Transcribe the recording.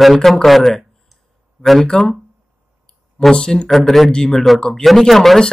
Welcome कर रहा है, welcome mohsin@gmail.com, यानी कि हमारे